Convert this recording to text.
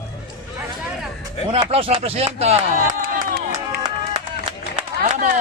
Un aplauso a la presidenta. ¡Vamos!